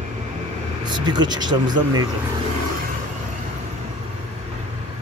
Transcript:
Speaker çıkışlarımız da mevcut.